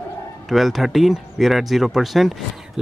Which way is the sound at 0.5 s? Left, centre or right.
Centre.